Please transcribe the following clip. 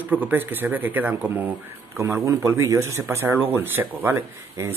Preocupéis que se ve que quedan como algún polvillo, eso se pasará luego en seco, ¿vale? En